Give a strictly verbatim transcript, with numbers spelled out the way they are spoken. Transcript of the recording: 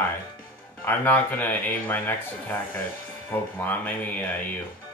I'm not gonna aim my next attack at Pokemon, I'm aiming it at you.